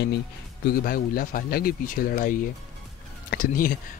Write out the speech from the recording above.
नहीं, क्योंकि भाई उला फाला के पीछे लड़ाई है इतनी है।